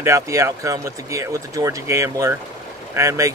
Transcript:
Out the outcome with the Georgia Gambler and make